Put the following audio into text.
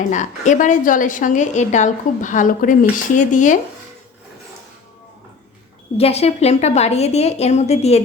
না। এবারে জলের সঙ্গে এই ডাল খুব ভালো করে মিশিয়ে দিয়ে গ্যাসের ফ্লেমটা বাড়িয়ে দিয়ে এর মধ্যে দিয়ে